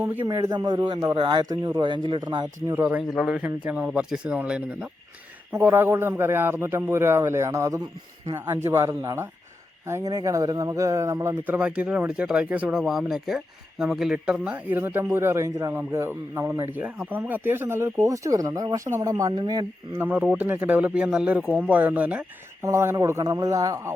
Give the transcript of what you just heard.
ഭൂമിക്ക് മേടിച്ച് നമ്മളൊരു എന്താ പറയുക 1500 രൂപ, 5 ലിറ്ററിന് 1500 രൂപ റേഞ്ചിലുള്ള ഒരു ഹ്യൂമിക്കാണ് നമ്മൾ പർച്ചേസ് ചെയ്തത് ഓൺലൈനിൽ നിന്ന്. നമുക്ക് ഒറാഗോൾഡ് നമുക്കറിയാം 650 രൂപ വിലയാണ്, അതും 5 ബാരലിനാണ്. ഇങ്ങനെയൊക്കെയാണ് വരുന്നത്. നമുക്ക് നമ്മളെ മിത്ര ബാക്ടീരിയ മേടിച്ച ട്രൈക്കേഴ്സ് ഇവിടെ വാമിനൊക്കെ നമുക്ക് ലിറ്ററിന് 250 രൂപ റേഞ്ചിലാണ് നമ്മൾ മേടിക്കുക. അപ്പോൾ നമുക്ക് അത്യാവശ്യം നല്ലൊരു കോസ്റ്റ് വരുന്നുണ്ട്. പക്ഷേ നമ്മുടെ മണ്ണിനെ നമ്മുടെ റൂട്ടിനെയൊക്കെ ഡെവലപ്പ് ചെയ്യാൻ നല്ലൊരു കോംബോ ആയതുകൊണ്ട് തന്നെ നമ്മളതങ്ങനെ കൊടുക്കണം. നമ്മളിത്.